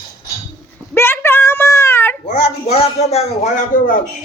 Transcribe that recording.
ব্যাগটা আমার। ঘোড়া ঘোড়া।